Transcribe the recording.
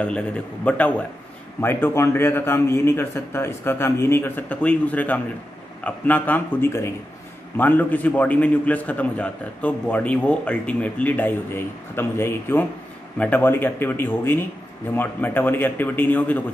अलग है, देखो बटा हुआ है। माइटोकॉन्ड्रिया का काम ये नहीं कर सकता, इसका काम ये नहीं कर सकता, कोई एक दूसरे काम नहीं, अपना काम खुद ही करेंगे। मान लो किसी बॉडी में न्यूक्लियस खत्म हो जाता है तो बॉडी वो अल्टीमेटली डाई हो जाएगी, खत्म हो जाएगी। क्यों? मेटाबॉलिक एक्टिविटी होगी नहीं। जब मेटाबॉलिक एक्टिविटी नहीं होगी तो कुछ।